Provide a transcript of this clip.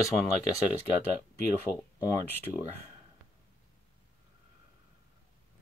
This one, like I said, has got that beautiful orange to her.